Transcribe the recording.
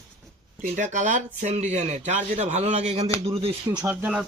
তিনটা colour same ডিজাইনের। যার যেটা ভালো লাগে এখান থেকে দ্রুত স্ক্রিনশট দেন আর।